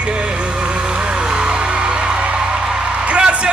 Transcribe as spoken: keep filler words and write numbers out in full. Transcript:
Grazie.